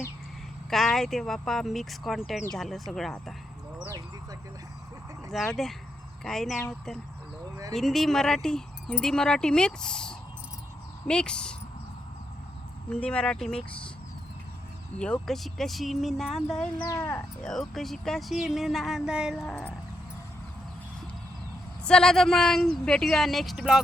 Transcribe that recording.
काय ते बापा, मिक्स कॉन्टेंट झालं सगळं आता. नवरा हिंदीचा केला. जाऊ द्या, काही नाही होत त्यांना. Love marriage. Hindi Marathi, Hindi Marathi mix mix, Hindi Marathi mix. येऊ कशी कशी मी नांदायला, येऊ कशी कशी मी नांदायला. चला तर मग भेटूया नेक्स्ट ब्लॉग.